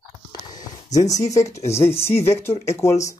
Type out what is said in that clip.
Then C vector equals.